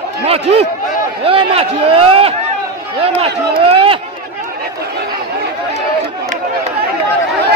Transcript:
Maju, A माजू, A माजू।